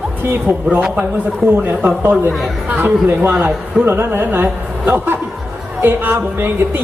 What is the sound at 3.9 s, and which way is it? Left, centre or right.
Speech, right.